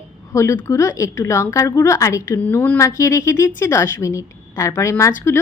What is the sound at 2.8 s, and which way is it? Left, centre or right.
A woman's voice, left.